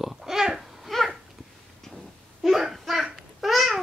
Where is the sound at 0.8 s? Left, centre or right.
Centre.